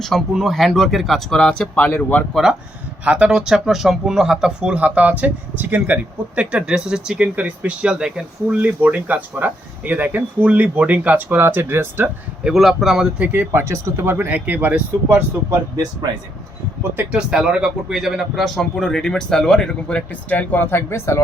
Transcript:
সম্পূর্ণ হ্যান্ডওয়ার্কের কাজ করা আছে, পার্লের ওয়ার্ক করা। হাতাটা হচ্ছে আপনার সম্পূর্ণ হাতা, ফুল হাতা আছে, চিকেন কারি। প্রত্যেকটা ড্রেস হচ্ছে chicken curry special. দেখেন ফুললি বোর্ডিং কাজ করা, এই দেখেন ফুললি বোর্ডিং কাজ করা আছে ড্রেসটা। এগুলো আপনারা আমাদের থেকে পারচেস করতে পারবেন একেবারে super super best প্রাইসে। প্রত্যেকটার সালোয়ারের কাপড় পেয়ে যাবেন আপনারা সম্পূর্ণ রেডিমেড সালোয়ার, এরকম করে একটা স্টাইল করা থাকবে সালোয়ার।